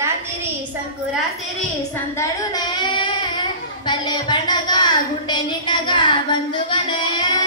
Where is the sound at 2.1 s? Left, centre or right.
Centre.